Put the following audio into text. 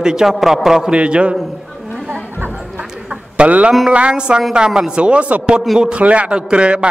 ទីចុះប្រុសប្រុសគ្នាយើង ព្រលឹមឡើងសឹងតែមិនស្រួល សពុតងូតធ្លាក់ទៅក្រេ។